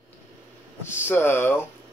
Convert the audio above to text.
So,